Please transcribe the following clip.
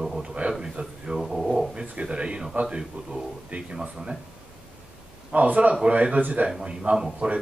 報とか役に立つ情報を見つけたらいいのかということでいきますとね、まあおそらくこれは江戸時代も今もこれ。